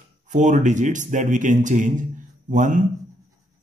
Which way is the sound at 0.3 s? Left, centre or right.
Right.